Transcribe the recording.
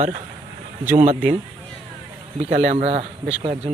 আর জুম্মার দিন বিকালে আমরা বেশ কয়েকজন।